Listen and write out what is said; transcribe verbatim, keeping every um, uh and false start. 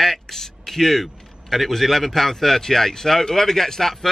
X Q, and it was eleven pounds thirty-eight. So whoever gets that first.